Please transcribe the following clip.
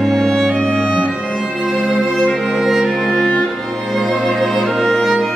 (no speech)